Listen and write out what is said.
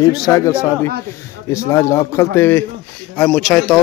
حنیف سہگل صاحب بھی اس نال جناب کھلتے ہوئے۔ اج مچھاں تاؤ۔